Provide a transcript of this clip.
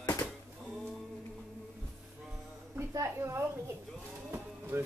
We thought you were only.